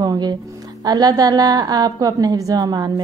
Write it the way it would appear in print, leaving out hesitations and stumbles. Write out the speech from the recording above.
होंगे। अल्लाह ताला आपको अपने हिफ्ज़ अमान में।